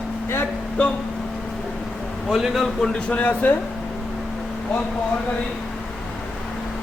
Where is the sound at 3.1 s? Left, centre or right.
Left.